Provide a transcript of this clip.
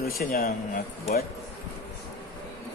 Solution yang aku buat.